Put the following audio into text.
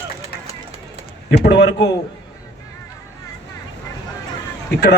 ఇప్పటి వరకు ఇక్కడ.